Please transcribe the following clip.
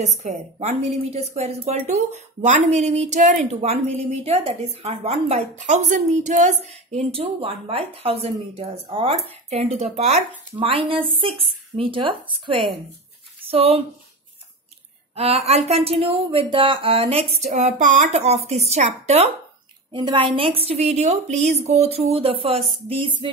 Square. 1 millimeter square is equal to 1 millimeter into 1 millimeter, that is 1 by 1000 meters into 1 by 1000 meters, or 10 to the power minus 6 meter square. So I'll continue with the next part of this chapter in my next video. Please go through these videos.